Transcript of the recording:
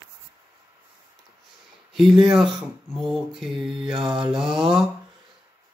Hilech Mokiala.